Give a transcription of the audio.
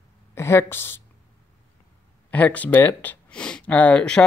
Hex bit.